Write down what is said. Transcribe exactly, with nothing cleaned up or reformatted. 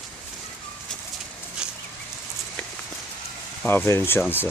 Aferin şansa.